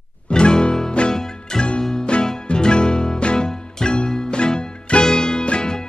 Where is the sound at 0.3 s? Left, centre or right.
Left.